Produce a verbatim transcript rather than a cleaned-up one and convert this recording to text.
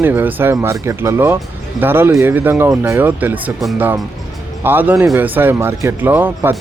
వ్యవసాయ మార్కెట్లలో ధరలు ఏ విధంగా ఉన్నాయో తెలుసుకుందాం. ఆదోని వ్యవసాయ మార్కెట్లో పత్తి.